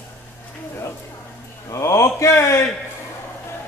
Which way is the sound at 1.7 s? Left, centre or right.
Left.